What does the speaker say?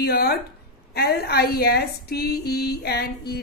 Weird, LISTENED।